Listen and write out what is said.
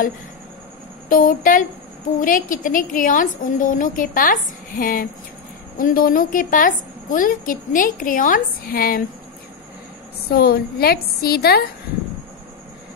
Total पूरे कितने crayons उन दोनों के पास हैं, उन दोनों के पास कुल कितने क्रेयॉन्स हैं। So let's see the.